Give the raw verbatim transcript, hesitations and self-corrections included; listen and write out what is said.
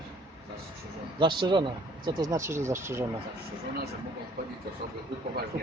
Zastrzeżona. Zastrzeżona. Co to znaczy, że zastrzeżona? Zastrzeżona, że mogą wchodzić osoby upoważnione.